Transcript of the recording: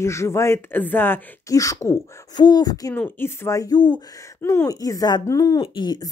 Переживает за кишку Фофкину и свою, ну и за одну, и